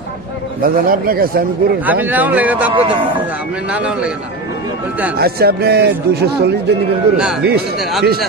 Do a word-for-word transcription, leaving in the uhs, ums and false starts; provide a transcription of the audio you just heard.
বাজান আপনার কাছে আমি গরুর দাম আপনি না লাগে দাম করতে, আপনি না নেওয়ার লাগে না। আচ্ছা, আপনি দুইশো চল্লিশ দিয়ে নিবেন গরু? বিশ।